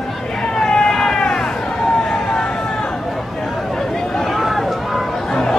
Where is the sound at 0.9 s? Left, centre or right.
Centre.